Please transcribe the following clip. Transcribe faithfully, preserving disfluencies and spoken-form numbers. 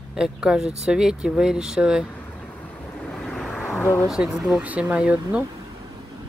Як кажуть, совєті вирішили залишити з двох сімей одну.